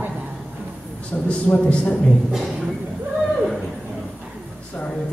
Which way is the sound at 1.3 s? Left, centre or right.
Left.